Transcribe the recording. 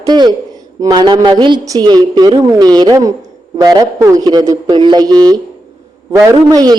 மனமகிழ்ச்சியை பெறும் நேரம் வரப்போகிறது பிள்ளையே. வறுமையில்.